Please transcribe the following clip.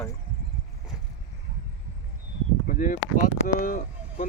म्हणजे 5 पण.